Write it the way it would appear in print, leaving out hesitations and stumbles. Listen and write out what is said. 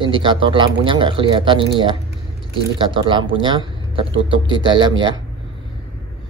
Indikator lampunya nggak kelihatan ini ya. Jadi indikator lampunya tertutup di dalam ya.